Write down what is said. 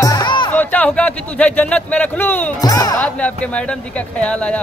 सोचा होगा कि तुझे जन्नत में रख लूं, बाद में आपके मैडम जी का ख्याल आया।